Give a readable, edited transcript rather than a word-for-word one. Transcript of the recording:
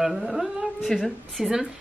Susan. Susan.